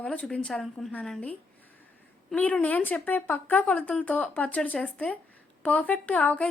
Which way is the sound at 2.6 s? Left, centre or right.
Left.